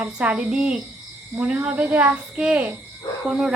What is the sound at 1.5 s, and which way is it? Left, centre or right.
Speech, right.